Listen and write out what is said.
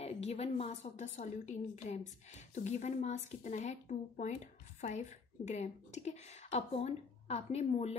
Given mass of the solute in grams, तो given mass कितना है 2.5 ग्राम, ठीक है, अपॉन आपने मोलर।